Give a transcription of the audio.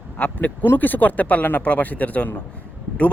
আপনি কোনো কিছু করতে পারলেন না প্রবাসীদের জন্য।